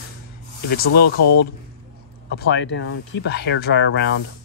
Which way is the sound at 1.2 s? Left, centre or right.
Left.